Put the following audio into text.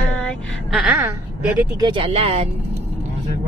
Dia ada tiga jalan.